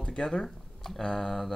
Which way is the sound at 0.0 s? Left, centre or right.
Left.